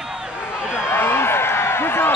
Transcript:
Good job.